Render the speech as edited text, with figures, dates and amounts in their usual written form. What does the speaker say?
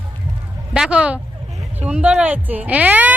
দেখো সুন্দর হয়েছে।